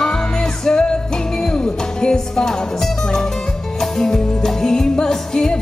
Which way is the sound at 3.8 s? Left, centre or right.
Centre.